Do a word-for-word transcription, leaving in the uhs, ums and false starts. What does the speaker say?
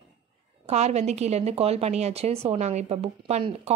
Car வந்து கீழேருந்து கால் பண்ணியாச்சு. ஸோ நாங்கள் இப்போ புக் பண்.